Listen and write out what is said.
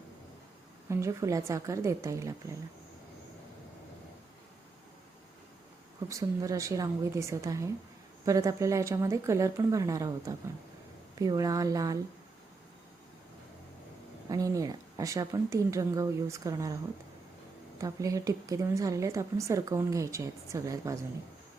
म्हणजे फुलाचा आकार देता येईल आपल्याला. खूप सुंदर अशी रांगोळी दिसत आहे. परत आपल्याला याच्यामध्ये कलर पण भरणार आहोत आपण, पिवळा, लाल आणि निळा असे आपण 3 रंग यूज करणार आहोत. तर आपले हे टिपके देऊन झालेले आहेत, आपण सरकवून घ्यायचे आहेत सगळ्याच बाजूने.